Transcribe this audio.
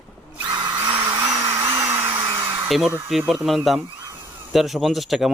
এই মোটরটির বর্তমানে দাম 1350 টাকা।